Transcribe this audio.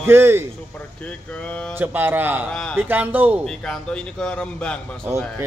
G. Super G ke Jepara. Picanto. Picanto ini ke Rembang, Bang Soleh.